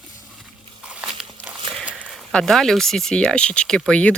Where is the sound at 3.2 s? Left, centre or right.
Left.